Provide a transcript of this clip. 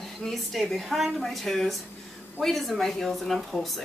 Knees stay behind my toes, weight is in my heels, and I'm pulsing.